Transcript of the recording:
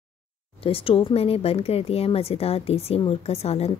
तो स्टोव मैंने बंद कर दिया है। मज़ेदार देसी मुर्ग का सालन।